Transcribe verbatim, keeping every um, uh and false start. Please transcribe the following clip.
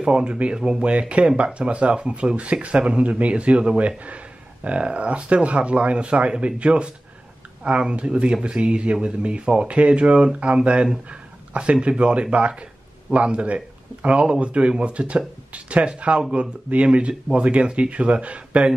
four hundred meters one way, came back to myself and flew six, seven hundred meters the other way. Uh, I still had line of sight of it just, and it was obviously easier with the Mi four K drone, and then I simply brought it back, landed it. And all I was doing was to, t to test how good the image was against each other, bearing